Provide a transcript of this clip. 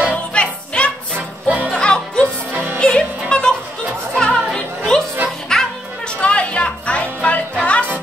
Ob es März oder August, immer doch du zahlen musst. Einmal Steuer, einmal Gas.